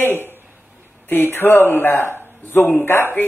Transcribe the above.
Thì thường là dùng các cái.